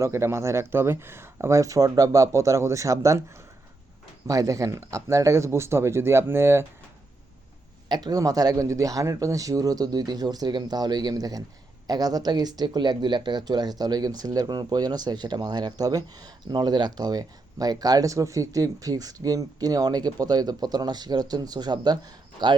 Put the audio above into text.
এটা মাথায় রাখতে হবে ভাই। ফ্রড বা প্রতারক হতে সাবধান ভাই। দেখেন, আপনার এটা কিছু বুঝতে হবে, যদি আপনি একটা কথা মাথায় রাখবেন, যদি 100% শিওর হতো 200-300 ওয়ার্ডসের গেম, তাহলে এই গেমে দেখেন 1000 টাকা স্টেক করলে 1-2 লাখ টাকা চলে আসে, তাহলে এই গেম সেল দেওয়ার কোনো প্রয়োজন আছে? সেটা মাথায় রাখতে হবে, নলেজে রাখতে হবে ভাই। Card score fixed game কিনে অনেকে প্রতারণার শিকার হচ্ছেন, সো সাবধান। কার্ড।